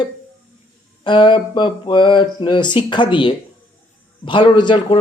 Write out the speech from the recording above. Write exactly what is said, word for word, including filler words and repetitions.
শিক্ষা দিয়ে ভালো রেজাল্ট করে।